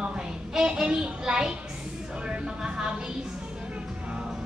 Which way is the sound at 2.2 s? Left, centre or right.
Right.